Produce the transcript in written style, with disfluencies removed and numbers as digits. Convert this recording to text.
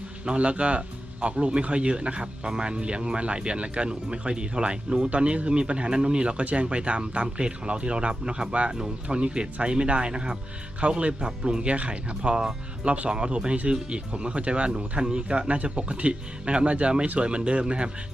เนาะแล้วก็ออกลูกไม่ค่อยเยอะนะครับประมาณเลี้ยงมาหลายเดือนแล้วก็หนูไม่ค่อยดีเท่าไหร่หนูตอนนี้คือมีปัญหานั่นนู่นนี่เราก็แจ้งไปตามเกรดของเราที่เรารับนะครับว่าหนูเท่านี้เกรดไซส์ไม่ได้นะครับเขาก็เลยปรับปรุงแก้ไขนะครับพอรอบ2เอาโทรไปให้ซื้ออีกผมก็เข้าใจว่าหนูท่านนี้ก็น่าจะปกตินะครับน่าจะไม่สวยเหมือนเดิมนะครับ